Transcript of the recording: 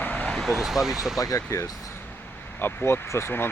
I pozostawić to tak, jak jest, a płot przesunąć.